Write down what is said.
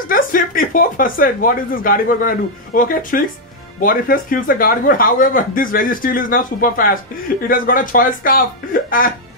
Just 54%. What is this Gardevoir gonna do? Okay, Tricks. Body Press kills the Gardevoir. However, this Registeel is now super fast. It has got a Choice Scarf. And